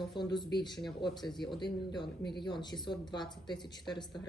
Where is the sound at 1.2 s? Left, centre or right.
Centre.